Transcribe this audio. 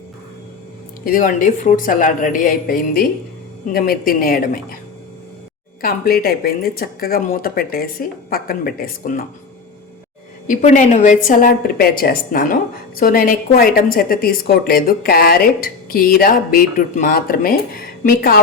ఇదిగోండి, fruit salad ready అయిపోయింది. ఇంకా మీరు తినేయడమే. కంప్లీట్ అయిపోయింది. చక్కగా మూత పెట్టేసి పక్కన పెట్టేసుకుందాం. ఇప్పుడు నేను veg salad prepare చేస్తున్నాను. సో నేను ఎక్కువ ఐటమ్స్ అయితే తీసుకోవట్లేదు. క్యారెట్, కీరా, బీట్రూట్ మాత్రమే. మీకు.